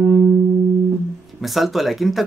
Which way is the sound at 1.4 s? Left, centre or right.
Centre.